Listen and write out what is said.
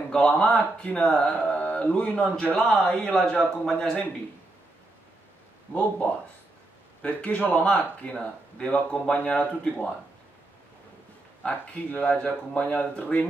Tengo la macchina, lui non ce l'ha, io l'aggia accompagnà sempre. Mo basta. Perché c'ho la macchina, devo accompagnare a tutti quanti. A chillo l'aggio accompagnato 3.